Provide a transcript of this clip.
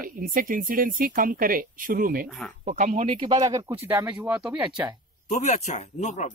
Insect incidence ही कम करे शुरू में, हाँ। वो कम होने के बाद अगर कुछ डैमेज हुआ तो भी अच्छा है। तो भी अच्छा है, नो प्रॉब्लम।